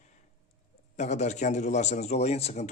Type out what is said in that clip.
Ne kadar kendi dolarsanız dolayın sıkıntı.